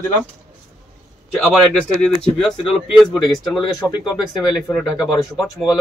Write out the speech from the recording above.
দিলাম। আবার অ্যাড্রেসটা দিয়ে দিচ্ছি ভিউয়ার্স, এটা হলো PS boutique, Eastern Mallika shopping complex, New Elephant, Dhaka 1205। Mobile.